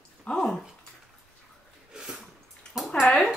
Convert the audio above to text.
Oh. Okay.